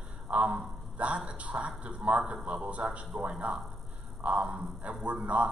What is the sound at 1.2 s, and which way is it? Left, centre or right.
A man's voice, right.